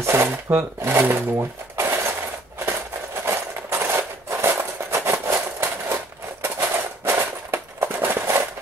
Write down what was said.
C'est un peu de loin.